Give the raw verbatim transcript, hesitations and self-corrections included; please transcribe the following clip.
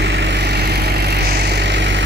(no speech)